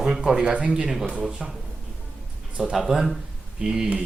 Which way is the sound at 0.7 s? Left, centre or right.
Centre.